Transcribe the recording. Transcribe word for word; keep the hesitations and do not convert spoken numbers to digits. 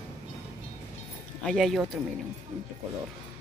Ahí hay otro, miren, otro color.